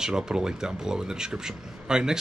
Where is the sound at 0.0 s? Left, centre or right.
Centre.